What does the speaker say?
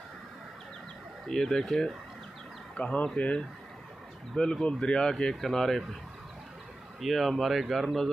ये देखें कहाँ पे है, बिल्कुल दरिया के किनारे पे। ये हमारे घर नज़र।